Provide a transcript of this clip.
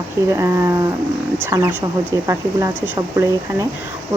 পাখির ছানা সহ যে পাখিগুলো আছে সবগুলোই এখানে।